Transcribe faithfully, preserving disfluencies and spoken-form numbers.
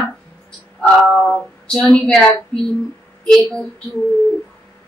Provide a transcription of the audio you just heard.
Uh, journey where I've been able to